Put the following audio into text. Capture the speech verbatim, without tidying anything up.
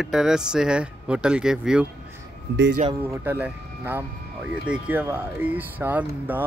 Terrace से है hotel के व्यू, डेजा वू होटल है नाम। और ये देखिए भाई शानदार।